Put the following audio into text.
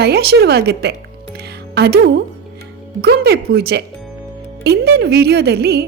ಶುರುವಾಗುತ್ತೆ. ಅದು ಗೊಂಬೆ ಪೂಜೆ. ಇಂದಿನ ವಿಡಿಯೋದಲ್ಲಿ.